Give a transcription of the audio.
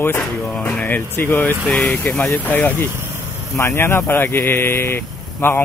Este con el chico este que me ha traído aquí mañana para que me haga.